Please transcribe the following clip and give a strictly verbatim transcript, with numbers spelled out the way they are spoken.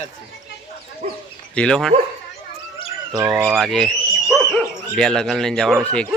જિલ્લો. તો આજે બે લગ્ન લઈને જવાનું છે, એક.